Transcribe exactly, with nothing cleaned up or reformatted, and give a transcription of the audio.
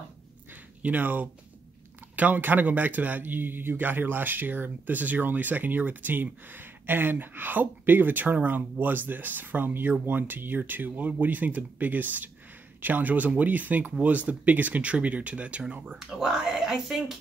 You know, kind of going back to that, you, you got here last year, and this is your only second year with the team. And how big of a turnaround was this from year one to year two? What, what do you think the biggest challenge was, and what do you think was the biggest contributor to that turnover? Well, I, I think.